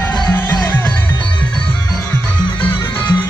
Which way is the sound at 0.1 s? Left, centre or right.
Left.